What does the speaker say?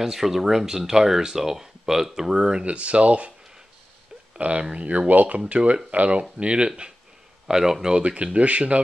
For the rims and tires though, but the rear end itself, you're welcome to it. I don't need it. I don't know the condition of